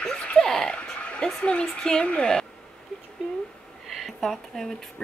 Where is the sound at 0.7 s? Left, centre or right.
Left.